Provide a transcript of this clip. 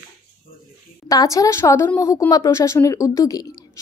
তাছাড়া সদর মহকুমা প্রশাসনের উদ্যোগে।